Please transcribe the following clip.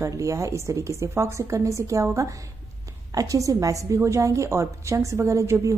कर लिया है। इस तरीके से फॉर्क से करने से क्या होगा, अच्छे से मैश भी हो जाएंगे और चंक्स वगैरह जो भी।